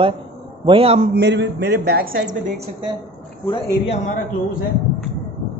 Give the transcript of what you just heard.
है। वहीं आप मेरे बैक साइड पे देख सकते हैं पूरा एरिया हमारा क्लोज है।